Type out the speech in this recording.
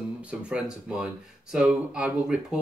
some friends of mine. So I will report.